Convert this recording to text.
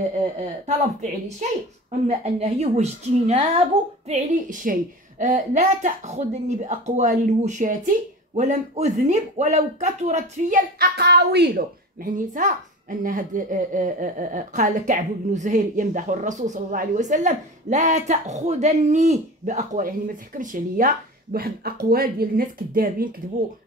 طلب فعل شيء، أما النهي هو اجتناب فعل شيء. لا تأخذني بأقوال الوشاة ولم أذنب ولو كثرت في الأقاويل. معنيتها أن هاد قال كعب بن زهير يمدح الرسول صلى الله عليه وسلم: لا تأخذني بأقوال، يعني ما تحكمش عليا بواحد الأقوال ديال الناس كذابين كذبوا.